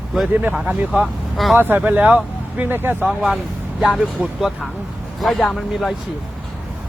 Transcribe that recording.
โดยที่ไม่ผ่านการวิเคราะห์ พอใส่ไปแล้ววิ่งได้แค่ 2 วัน ยางไปขูดตัวถัง แล้วยางมันมีรอยฉีก